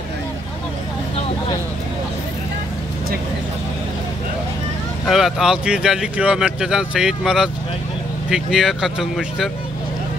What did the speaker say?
Evet, 650 kilometreden Seyit Maraz pikniğe katılmıştır.